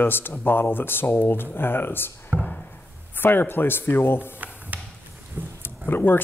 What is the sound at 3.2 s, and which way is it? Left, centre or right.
Speech, left.